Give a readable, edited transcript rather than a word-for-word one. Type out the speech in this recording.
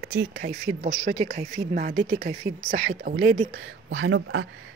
تكتيك هيفيد بشرتك، هيفيد معدتك، هيفيد صحة أولادك، وهنبقى.